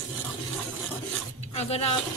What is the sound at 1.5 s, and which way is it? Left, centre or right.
Speech, centre.